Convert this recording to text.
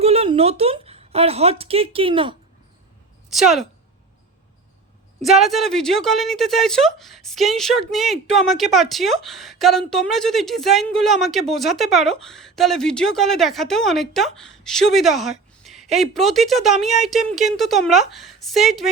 গুলো নতুন আর হটকেক কি না। চলো, যারা যারা ভিডিও কলে নিতে চাইছো, স্ক্রিনশট নিয়ে একটু আমাকে পাঠিও, কারণ তোমরা যদি ডিজাইনগুলো আমাকে বোঝাতে পারো, তাহলে ভিডিও কলে দেখাতেও অনেকটা সুবিধা হয়। এই প্রতিটা দামি আইটেম কিন্তু তোমরা সেট।